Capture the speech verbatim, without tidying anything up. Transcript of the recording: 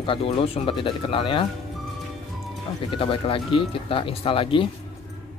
Buka dulu sumber tidak dikenalnya. Oke, kita balik lagi, kita install lagi.